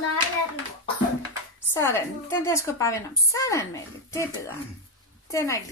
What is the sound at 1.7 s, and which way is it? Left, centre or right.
A woman's voice, centre.